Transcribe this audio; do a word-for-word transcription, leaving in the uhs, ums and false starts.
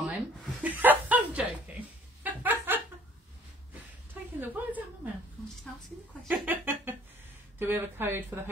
I'm joking. Taking the words out of my mouth. I was just asking the question. Do we have a code for the